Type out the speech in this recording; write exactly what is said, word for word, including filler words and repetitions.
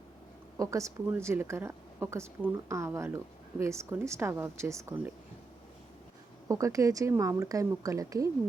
ఒక స్పూను జీలకర్ర, ఒక స్పూను ఆవాలు వేసుకొని స్టవ్ ఆఫ్ చేసుకోండి. ఒక కేజీ మామిడికాయ ముక్కలకి.